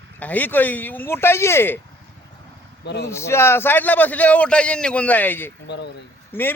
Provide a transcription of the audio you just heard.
ही कोई उठायची. बरोबर. साईडला बसले का उठायचे आणि निघून जायचे. बरोबर आहे. मी.